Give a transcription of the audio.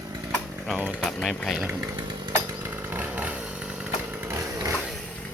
เราตัดไม้ไผ่นะครับ